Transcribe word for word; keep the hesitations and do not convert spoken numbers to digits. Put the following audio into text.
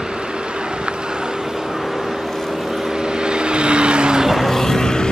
(no speech)